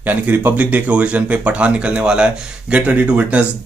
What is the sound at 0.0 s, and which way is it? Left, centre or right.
Speech, right.